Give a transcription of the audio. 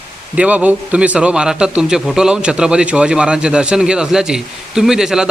देवाभाऊ, तुम्ही सर्व महाराष्ट्रात तुमचे फोटो लावून छत्रपती शिवाजी महाराजांचे दर्शन घेत असल्याचे तुम्ही देशाला.